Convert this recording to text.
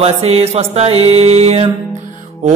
वसे स्वस्तये।